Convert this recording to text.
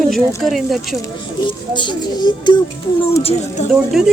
Joker in that show. ದೊಡ್ಡದು.